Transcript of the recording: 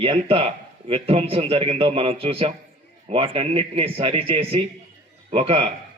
ఎంత విధ్వంసం జరిగిందో మనం చూసాం. వాటన్నిటినీ సరిచేసి ఒక